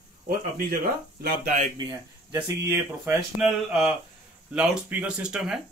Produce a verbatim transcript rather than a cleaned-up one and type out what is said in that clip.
और अपनी जगह लाभदायक भी हैं। जैसे कि ये professional loud speaker system है।